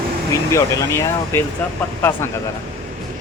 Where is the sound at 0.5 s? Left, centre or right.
Centre.